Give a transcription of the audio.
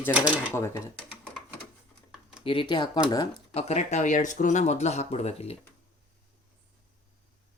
ಜಾಗದಲ್ಲಿ ಹಾಕೋಬೇಕು. ಇದು ಈ ರೀತಿ ಹಾಕ್ಕೊಂಡು ಕರೆಕ್ಟ್ ಎರಡು ಸ್ಕ್ರೂನ ಮೊದಲು ಹಾಕ್ಬಿಡ್ಬೇಕು ಇಲ್ಲಿ.